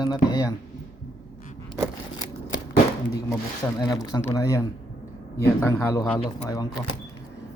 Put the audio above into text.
Natin, ayan. Hindi ko mabuksan. Ay, nabuksan ko na, ayan. Yatang halo-halo. Aywan ko.